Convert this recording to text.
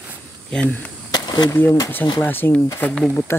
Yan. Pwede yung isang klaseng pagbubutas.